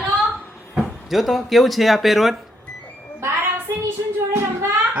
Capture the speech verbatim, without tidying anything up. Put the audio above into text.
જો તો કેવું છે આ પેરોટ? બહાર આવશે નિશુન જોડે રમવા.